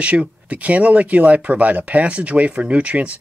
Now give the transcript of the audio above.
The canaliculi provide a passageway for nutrients